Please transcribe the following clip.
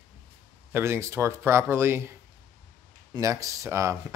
Everything's torqued properly. Next,